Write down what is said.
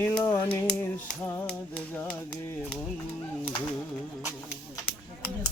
মিলনের স্বাদ জাগে বন্ধু।